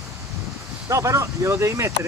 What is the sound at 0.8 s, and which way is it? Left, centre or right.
Speech, right.